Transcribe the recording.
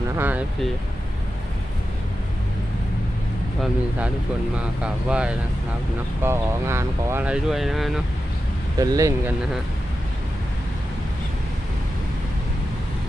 นะฮะ FC ก็มีสาธุชนมากราบไหว้นะครับเนาะก็ของานขออะไรด้วยนะเนาะ เดินเล่นกันนะฮะ